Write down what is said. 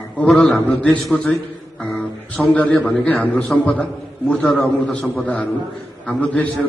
Overall हाम्रो देशको चाहिँ सौन्दर्य भनेकै हाम्रो सम्पदा, मूर्त र अमूर्त सम्पदाहरू। हाम्रो देश।